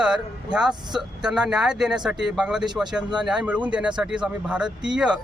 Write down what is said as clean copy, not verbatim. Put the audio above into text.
तर त्यांना न्याय देण्यासाठी, बांगलादेशवासियांना न्याय मिळवून देण्यासाठीच आम्ही भारतीय.